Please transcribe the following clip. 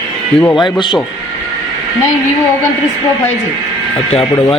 Vivo Y200. નહીં, Vivo 29 pro 5G. અત્યારે આપણે.